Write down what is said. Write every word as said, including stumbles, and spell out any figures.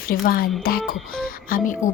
Everyone, দেখো আমি।